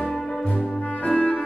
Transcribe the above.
(no speech)